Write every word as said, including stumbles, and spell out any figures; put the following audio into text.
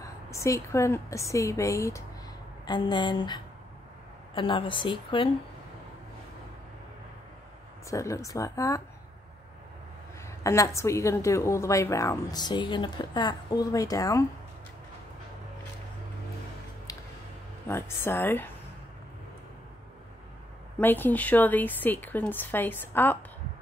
Sequin, a seed bead, and then another sequin. So it looks like that. And that's what you're gonna do all the way round. So you're gonna put that all the way down, like so, making sure these sequins face up.